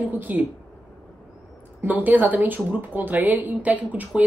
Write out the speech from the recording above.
Que não tem exatamente o grupo contra ele e um técnico de